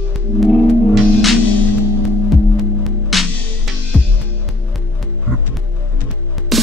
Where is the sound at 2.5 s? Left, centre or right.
Centre.